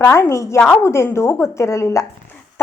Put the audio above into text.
ಪ್ರಾಣಿ ಯಾವುದೆಂದೂ ಗೊತ್ತಿರಲಿಲ್ಲ.